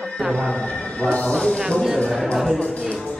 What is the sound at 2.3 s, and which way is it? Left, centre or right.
Speech, centre.